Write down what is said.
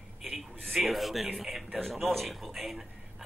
It equals 0 if m does not equal n.